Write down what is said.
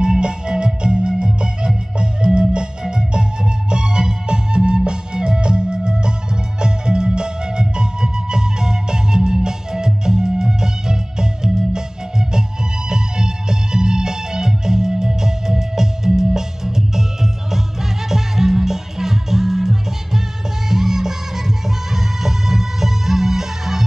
(no speech)